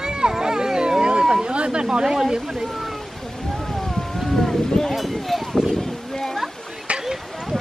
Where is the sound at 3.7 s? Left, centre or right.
Centre.